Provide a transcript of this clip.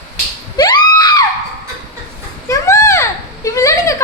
ஏம்மா, இப்படிலாம் நீங்க.